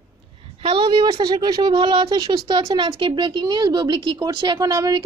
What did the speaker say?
Hello viewers, আশা করি সবাই ভালো আছেন, সুস্থ আছেন। আজকের ব্রেকিং নিউজ, বুবলি কি করছে এখন আমেরিকা?